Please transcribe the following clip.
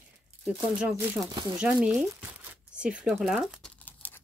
Que quand j'en veux, j'en retrouve jamais. Ces fleurs-là.